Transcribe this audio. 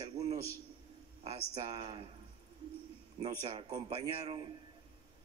Algunos hasta nos acompañaron.